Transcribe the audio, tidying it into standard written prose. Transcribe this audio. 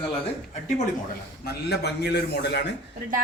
എന്നുള്ളത് അടിപൊളി മോഡലാണ്, നല്ല ഭംഗിയുള്ള ഒരു മോഡലാണ്. ഒരു.